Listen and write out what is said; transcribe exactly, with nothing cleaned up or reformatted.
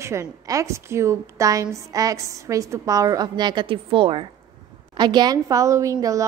X cubed times x raised to power of negative four. Again, following the law.